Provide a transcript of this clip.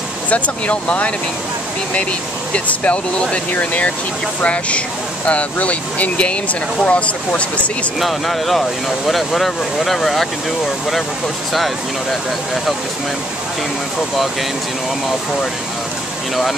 Is that something you don't mind? I mean, maybe get spelled a little bit here and there, keep you fresh, really in games and across the course of a season? No, not at all. You know, whatever I can do or whatever coach decides, you know, that helps us win, team win football games, you know, I'm all for it. And, you know, I